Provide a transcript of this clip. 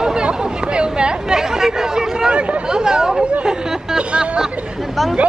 Ik film, hè? Nee, ik niet groot. Hallo. Bang.